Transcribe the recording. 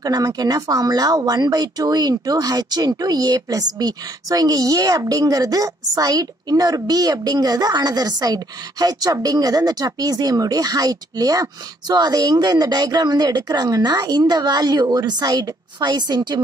நமக்கு என்ன formula? 1 by 2 into h into A plus B. So இங்கே ஏ அப்படிங்கிறது சைடு, இன்னொரு பி அப்படிங்கிறது another side, H அப்படிங்கிறது அந்த ட்ரபீசியமுடைய ஹைட் இல்லையா? ஸோ அதை எங்கே இந்த டயக்ராம் வந்து எடுக்கிறாங்கன்னா, இந்த வேல்யூ ஒரு சைடு 5 சென்டிமீட்டர்.